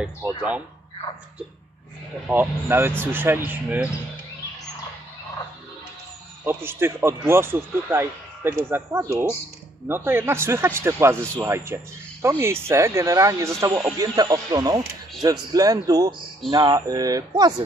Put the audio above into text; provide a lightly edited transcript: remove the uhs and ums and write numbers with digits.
Wchodzą. O, nawet słyszeliśmy, oprócz tych odgłosów tutaj tego zakładu, no to jednak słychać te płazy, słuchajcie. To miejsce generalnie zostało objęte ochroną ze względu na płazy.